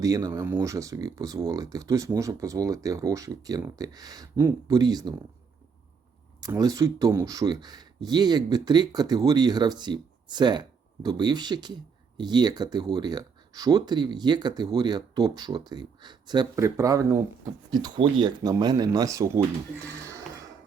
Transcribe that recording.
Людина може собі дозволити, хтось може дозволити гроші вкинути. Ну, по-різному. Але суть в тому, що є якби три категорії гравців. Це добивщики, є категорія шотерів, є категорія топ-шотерів. Це при правильному підході, як на мене, на сьогодні.